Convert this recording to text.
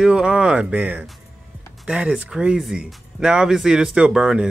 Still on, man. That is crazy. Now, obviously, they're still burning.